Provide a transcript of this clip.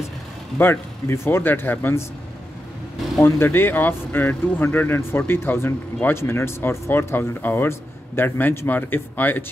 But before that happens, on the day of 240,000 watch minutes or 4,000 hours, that benchmark, if I